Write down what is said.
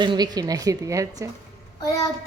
વીખી નાખી હતી, યાદ છે? ઓલા.